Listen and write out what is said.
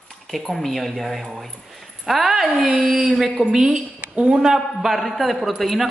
¿Qué comí el día de hoy? ¡Ay! Me comí una barrita de proteína.